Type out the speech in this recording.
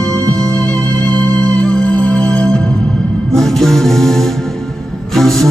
(no speech)